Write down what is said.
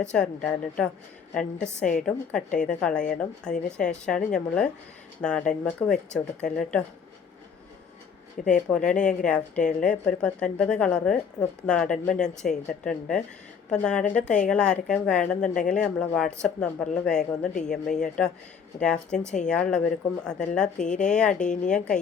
ചുരണ്ടാൻ കേട്ടോ. രണ്ട് സൈഡും കട്ട് ചെയ്ത് കളയണം. അതിന് ശേഷമാണ് നമ്മൾ നാടന്മക്ക് വെച്ച് കൊടുക്കൽ കേട്ടോ. ഇതേപോലെയാണ് ഞാൻ ഗ്രാഫ്റ്റേലിൽ ഇപ്പോൾ ഒരു 19 കളറ് നാടന്മ ഞാൻ ചെയ്തിട്ടുണ്ട്. അപ്പോൾ നാടന്റെ തൈകൾ ആർക്കും വേണമെന്നുണ്ടെങ്കിൽ നമ്മളെ വാട്സപ്പ് നമ്പറിൽ വേഗം ഒന്ന് DM ചെയ്യാം കേട്ടോ. ഗ്രാഫ്റ്റിങ് ചെയ്യാനുള്ളവർക്കും അതെല്ലാം തീരെ അഡീനിയം.